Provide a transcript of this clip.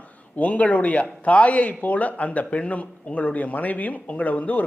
உங்களுடைய தாயை போல அந்த பெண்ணும் உங்களுடைய மனைவியும் உங்களை வந்து ஒரு